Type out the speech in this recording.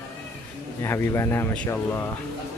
Ya Habibana, Masya Allah.